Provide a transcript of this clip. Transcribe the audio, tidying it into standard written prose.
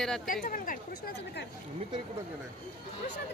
त्यांचं पण काढ, कृष्णाचं बी काढ. मी तरी कुठं गेलोय? कृष्णा.